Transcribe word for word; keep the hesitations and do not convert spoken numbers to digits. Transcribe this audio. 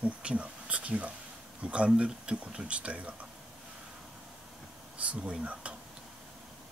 大きな月が浮かんでるってこと自体がすごいなと。